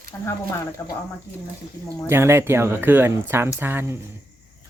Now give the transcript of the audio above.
คันเฮาบ่มักแล้วก็บ่เอามากินมันสิกินบ่หมด อย่างแรกที่เอาก็คืออันสามชั้น